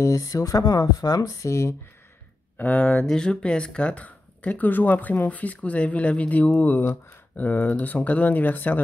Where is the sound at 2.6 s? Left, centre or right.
Left.